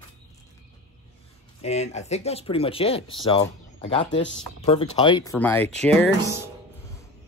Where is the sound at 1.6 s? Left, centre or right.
Centre.